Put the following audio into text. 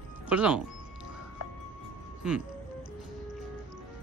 これだもん。うん。